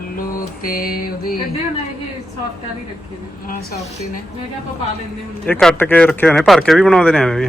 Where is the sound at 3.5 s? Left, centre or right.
Left.